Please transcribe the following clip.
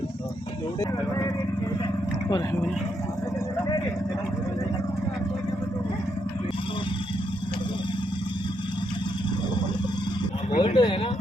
പോരെ.